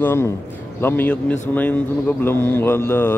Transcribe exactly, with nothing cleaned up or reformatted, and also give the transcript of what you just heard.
لم يطمثهن إنس قبلهم ولا.